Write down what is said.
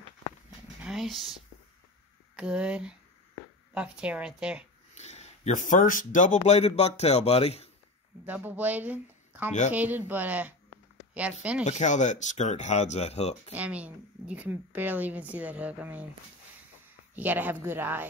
Nice, good bucktail right there. Your first double-bladed bucktail, buddy. Double-bladed, complicated, but you got to finish. Look how that skirt hides that hook. I mean, you can barely even see that hook. I mean, you got to have good eye.